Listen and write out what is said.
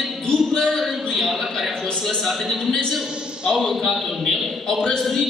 După rânduiala care a fost lăsată de Dumnezeu. Au mâncat un miel, au prăznuit.